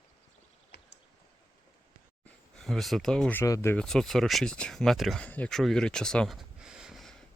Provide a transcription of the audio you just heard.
Висота вже 946 метрів, якщо вірить часам.